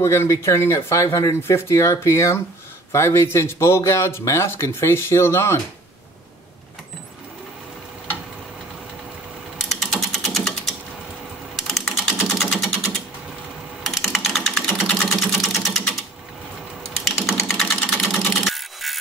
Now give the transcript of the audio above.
We're going to be turning at 550 RPM, 5/8 inch bowl gouge, mask and face shield on.